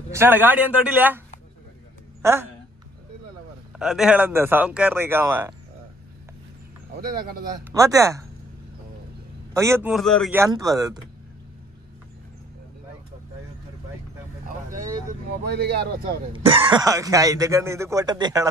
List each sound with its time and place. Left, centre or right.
0.1 s speech: centre
2.2 s speech: centre
3.7 s speech: centre
7.7 s speech: centre
9.5 s speech: centre
10.4 s speech: centre
14.7 s vehicle: right
15.4 s speech: right
16.4 s speech: centre